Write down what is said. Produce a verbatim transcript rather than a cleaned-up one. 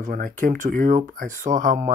When I came to Europe, I saw how much.